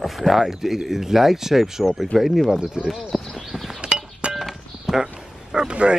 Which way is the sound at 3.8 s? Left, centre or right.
Right.